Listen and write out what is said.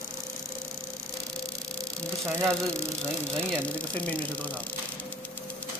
你不想一下，这人眼的这个分辨率是多少？